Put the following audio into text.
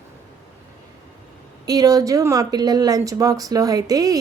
ఈరోజు మా పిల్లల లంచ్ బాక్స్లో అయితే.